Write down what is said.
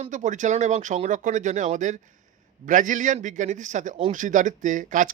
পরিচালনা এবং সংরক্ষণের জন্য আমাদের ব্রাজিলিয়ান বিজ্ঞানীদের সাথে অংশীদারিত্বে কাজ।